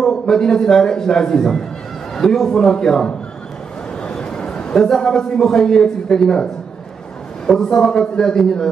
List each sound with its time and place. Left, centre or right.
0.0 s a man's voice: centre
4.2 s a sound: left
4.7 s a man's voice: centre